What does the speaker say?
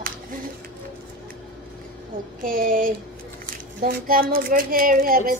Okay. Don't come over here. We have a